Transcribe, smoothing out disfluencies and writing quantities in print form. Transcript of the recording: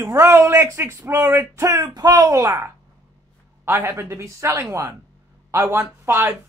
Rolex Explorer 2 Polar. I happen to be selling one. I want 5.